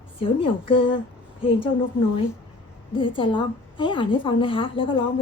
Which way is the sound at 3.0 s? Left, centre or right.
Centre.